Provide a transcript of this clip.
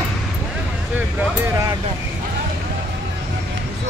Brother, rada.